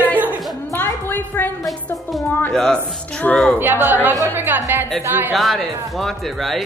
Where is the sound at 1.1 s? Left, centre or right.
Left.